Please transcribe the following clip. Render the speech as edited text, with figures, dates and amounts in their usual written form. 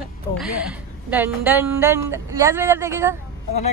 तो हो गया। Done done done. Ilyas भाई इधर देखेगा।